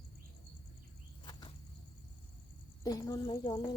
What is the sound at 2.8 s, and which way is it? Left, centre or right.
Speech, centre.